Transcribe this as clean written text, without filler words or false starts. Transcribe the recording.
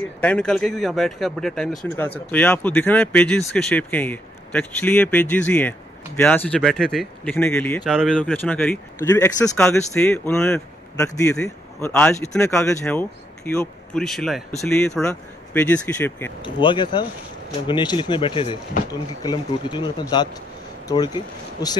Time निकाल के, क्योंकि यहाँ बैठ के आप बढ़िया टाइम लैप्स भी निकाल सकते हो। तो ये आपको दिख रहा है पेजेस के शेप के हैं ये, तो एक्चुअली ये पेजेस ही हैं। व्यास जी जब बैठे थे लिखने के लिए, चारों वेदों की रचना करी, तो जो भी एक्सेस कागज़ थे उन्होंने रख दिए थे, और आज इतने कागज़ हैं वो कि वो पूरी शिला है, इसलिए थोड़ा पेजेस की शेप के हैं। तो हुआ क्या था, जब गणेश जी लिखने बैठे थे तो उनकी कलम टूट गई थी, उन्होंने अपना दांत तोड़ के उससे।